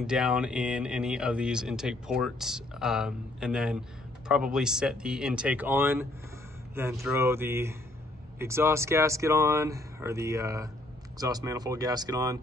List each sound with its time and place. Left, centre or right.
0.0 s speech: centre